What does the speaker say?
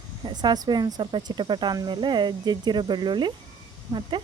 ಸಾಸಿವೆ ಒಂದು ಸ್ವಲ್ಪ ಚಿಟಪಟ ಅಂದಮೇಲೆ ಜಜ್ಜಿರೋ ಬೆಳ್ಳುಳ್ಳಿ ಮತ್ತು.